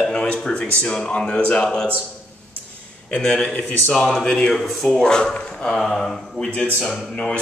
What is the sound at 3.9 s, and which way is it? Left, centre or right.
Speech, centre.